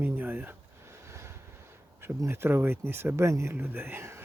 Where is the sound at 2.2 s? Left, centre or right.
Right.